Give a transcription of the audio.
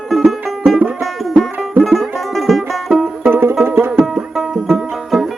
(no speech)